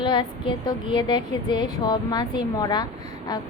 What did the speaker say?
আজকে তো গিয়ে দেখে যে সব মাছই মরা।